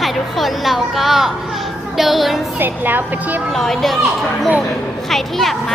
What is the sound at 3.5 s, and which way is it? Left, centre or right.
Speech, centre.